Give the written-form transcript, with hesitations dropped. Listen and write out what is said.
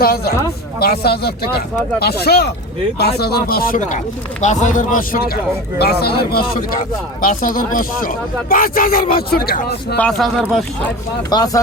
5000 টাকা, 500, 5500 টাকা, 5500 টাকা, 5500 টাকা, 5500, 5500 টাকা, 5500, 5।